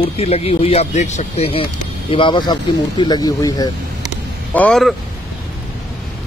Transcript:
मूर्ति लगी हुई आप देख सकते हैं, ये बाबा साहब की मूर्ति लगी हुई है। और।